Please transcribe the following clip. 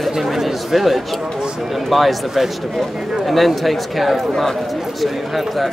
Him in his village and buys the vegetable and then takes care of the marketing. So you have that.